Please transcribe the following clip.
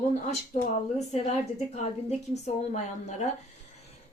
Aşk doğallığı sever dedi kalbinde kimse olmayanlara.